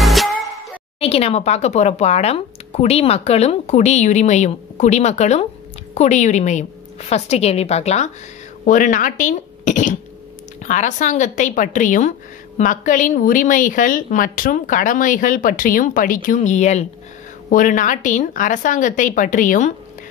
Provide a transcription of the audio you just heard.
இன்னைக்கு நம்ம பார்க்க போகிற பாடம் குடிமக்களும் குடியுரிமையும். குடிமக்களும் குடியுரிமையும். ஃபஸ்ட்டு கேள்வி பார்க்கலாம். ஒரு நாட்டின் அரசாங்கத்தை பற்றியும் மக்களின் உரிமைகள் மற்றும் கடமைகள் பற்றியும் படிக்கும் இயல். ஒரு நாட்டின் அரசாங்கத்தை பற்றியும்